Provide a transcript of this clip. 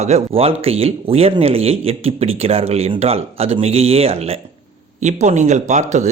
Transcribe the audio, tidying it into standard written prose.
வாழ்க்கையில் உயர்நிலையை எட்டி பிடிக்கிறார்கள் என்றால் அது மிகையே அல்ல. இப்போ நீங்கள் பார்த்தது.